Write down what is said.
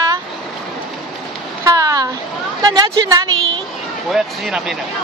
哈，那你要去哪里？我要去那边的。